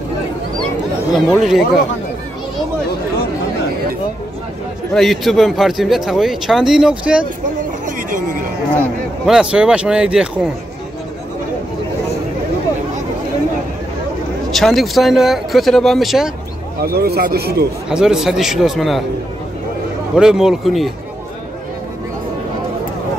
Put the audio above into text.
Мана моли рега. Мана YouTube партим де тағои чанди ино гуфтед? Мана соҳибаш мана як деҳқон. Чанди гуфтан ино кӯтара ба меша? 1100 шудост. 1100 шудост мана. Барои молкунӣ.